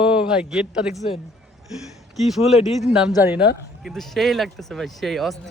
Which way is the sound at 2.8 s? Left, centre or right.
Centre.